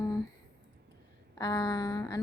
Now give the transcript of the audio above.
Ano.